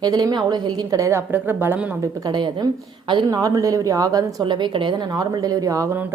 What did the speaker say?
எதுலேயுமே அவ்வளோ ஹெல்த்தின்னு கிடையாது. அப்புறம் இருக்கிற பலமும் நம்மளுக்கு இப்போ கிடையாது. அதுக்கு நார்மல் டெலிவரி ஆகாதுன்னு சொல்லவே கிடையாது. நான் நார்மல் டெலிவரி ஆகணுன்ற.